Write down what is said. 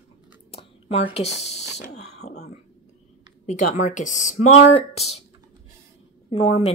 Marcus, hold on. We got Marcus Smart, Norman.